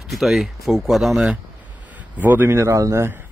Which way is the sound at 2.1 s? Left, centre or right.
Right.